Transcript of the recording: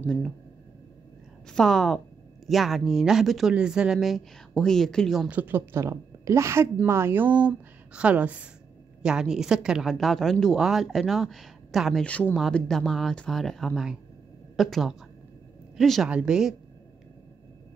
منه. ف يعني نهبته للزلمة، وهي كل يوم تطلب طلب، لحد ما يوم خلص يعني يسكر العداد عنده وقال أنا تعمل شو ما بدها، ما عاد فارقة معي إطلاقا. رجع البيت.